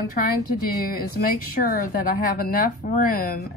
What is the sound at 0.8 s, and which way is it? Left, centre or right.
A woman's voice, left.